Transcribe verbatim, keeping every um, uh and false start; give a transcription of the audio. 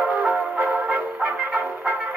(no speech)